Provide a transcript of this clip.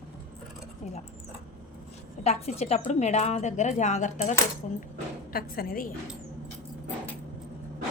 ఇలా టక్స్ ఇచ్చేటప్పుడు మెడ దగ్గర జాగ్రత్తగా చేసుకుంటూ టక్స్ అనేది ఇవ్వాలి.